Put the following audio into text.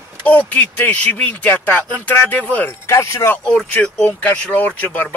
Ochii tăi și mintea ta, într-adevăr, ca și la orice om, ca și la orice bărbat.